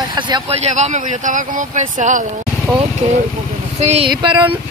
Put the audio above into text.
Gracias por llevarme, porque yo estaba como pesada. Ok. Sí, pero.